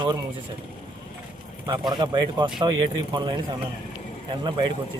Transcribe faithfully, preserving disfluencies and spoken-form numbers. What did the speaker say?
నోరు మూసేశాడు. నా కొడక బయటకు వస్తావు, ఏ ట్రీ పనులు అనేసి అన్నాను. వెంటనే బయటకు వచ్చేసి.